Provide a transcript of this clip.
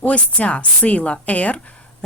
Ось ця сила R.